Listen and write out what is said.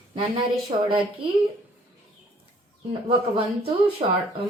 నన్నారి సోడాకి ఒక వంతు.